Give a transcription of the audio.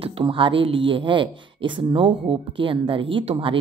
तुम्हारे लिए है, इस नो होप के अंदर ही तुम्हारे।